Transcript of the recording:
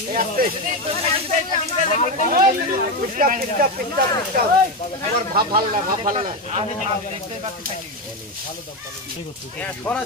তোমার ভাব ভালো না, ভাব ভালো না।